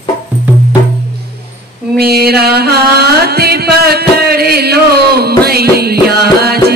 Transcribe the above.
मेरा हाथ पकड़ लो मैया।